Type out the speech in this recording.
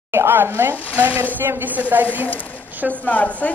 Анны, номер 7116.